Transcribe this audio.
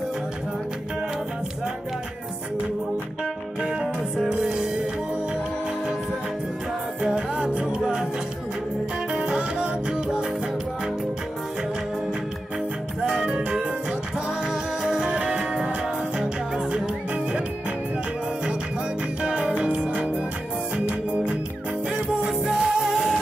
Batangira basanga Yesu, nimuze we, tubagarure abantu bakagwa mu Satani yarahagaze, atangira basanga Yesu, nimuze.